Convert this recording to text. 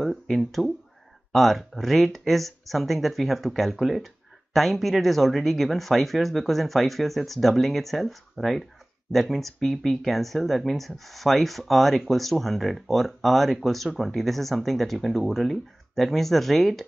Into R. Rate is something that we have to calculate. Time period is already given 5 years, because in 5 years it's doubling itself, right? That means P P cancel. That means 5R equals to 100 or R equals to 20. This is something that you can do orally. That means the rate